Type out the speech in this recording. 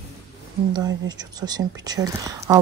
Да, здесь что-то совсем печаль. А